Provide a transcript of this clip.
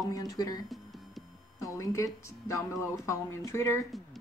Me on Twitter. I'll link it down below. Follow me on Twitter.